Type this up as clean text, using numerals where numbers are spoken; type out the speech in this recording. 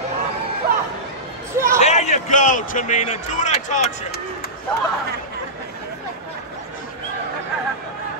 There you go, Tamina. Do what I taught you.